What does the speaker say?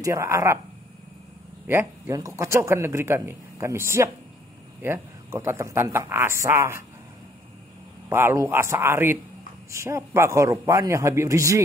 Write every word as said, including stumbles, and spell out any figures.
Jazirah Arab. Ya, jangan kau kacaukan negeri kami. Kami siap. Ya, kau tantang-tantang asah, palu, asah arit. Siapa kau rupanya Habib Rizieq?